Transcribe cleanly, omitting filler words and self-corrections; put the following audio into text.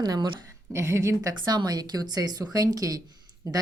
Він так само, як і оцей сухенький.